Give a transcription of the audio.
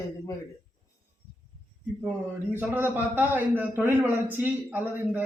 எதுவுமே கிடையாது. இப்போ நீங்கள் சொல்கிறத பார்த்தா இந்த தொழில் வளர்ச்சி அல்லது இந்த